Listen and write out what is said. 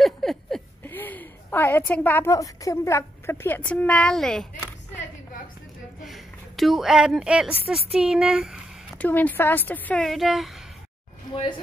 Og jeg tænkte bare på at købe en blok papir til Malle. Du er den ældste, Stine. Du er min første fødte.